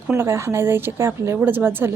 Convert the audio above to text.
म्हणलं काय हाणाय जायचे काय आपल्याला, एवढंच बाद झालं.